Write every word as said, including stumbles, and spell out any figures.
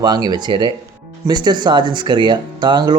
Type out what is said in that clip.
വാങ്ങിവെച്ചേരെ. Mister Sajan Scaria, താങ്കളോട്.